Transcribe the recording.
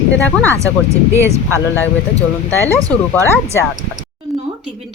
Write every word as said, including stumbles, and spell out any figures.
থাকুন, আশা করছি বেশ ভালো লাগবে। তো চলুন তাহলে শুরু করা যাক। জন্য টিফিন।